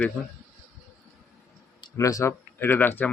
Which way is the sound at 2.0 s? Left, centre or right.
Left.